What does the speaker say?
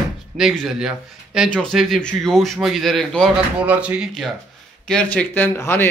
Ne güzel ya. En çok sevdiğim şu yoğuşma giderek doğalgaz boruları çekik ya. Gerçekten hani.